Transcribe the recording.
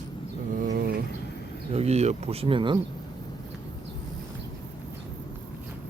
여기 보시면은.